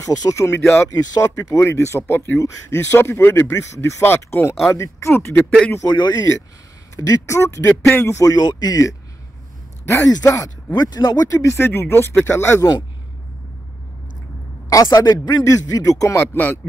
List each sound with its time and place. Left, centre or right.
0.0 s speech: left
0.8 s speech: left
1.6 s speech: left
4.0 s speech: left
5.9 s speech: left
7.0 s speech: left
8.2 s speech: left
10.0 s speech: left
11.1 s speech: left
14.7 s speech: left